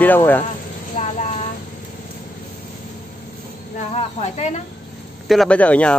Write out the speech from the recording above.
Đi đâu rồi ạ? Là hỏi tên á. Tức là bây giờ ở nhà.